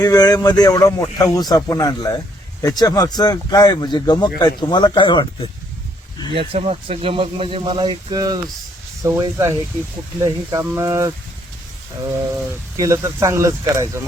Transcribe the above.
वेळेमध्ये एवढा मोठा ऊस आपण आणलाय, ह्याच्या मागचं काय म्हणजे गमक काय, तुम्हाला काय वाटतंय? याच्या मागचं गमक म्हणजे मला एक सवयच आहे की कुठलंही काम केलं तर चांगलंच करायचं.